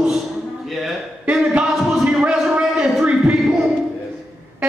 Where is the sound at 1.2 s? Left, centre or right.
Right.